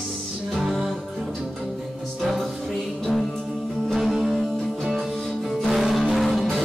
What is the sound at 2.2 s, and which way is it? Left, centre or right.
Music, centre.